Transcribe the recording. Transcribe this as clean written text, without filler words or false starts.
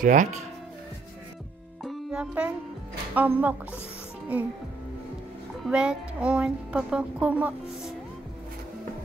Jack? Elephant or mouse. Red, orange, purple, cool.